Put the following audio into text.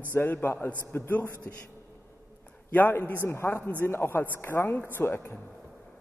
Selber als bedürftig, ja in diesem harten Sinn auch als krank zu erkennen.